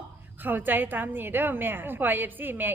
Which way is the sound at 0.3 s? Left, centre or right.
Centre.